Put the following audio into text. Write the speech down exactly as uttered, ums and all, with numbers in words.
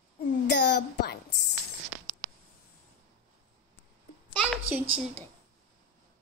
The buns. Thank you, children.